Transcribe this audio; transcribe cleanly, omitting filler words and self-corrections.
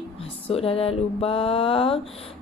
Masuk dalam lubang.